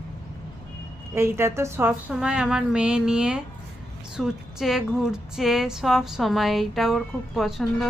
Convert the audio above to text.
এইটা তো সব সময় আমার মেয়ে নিয়ে শুচ্ছে, ঘুরছে সব সময়, এইটা ওর খুব পছন্দ।